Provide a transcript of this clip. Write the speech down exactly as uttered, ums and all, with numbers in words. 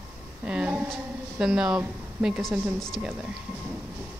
And then they'll make a sentence together.